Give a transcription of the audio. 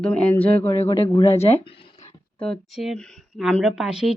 একদম এনজয় করে করে ঘোরা যায়। তো হচ্ছে আমরা পাশেই।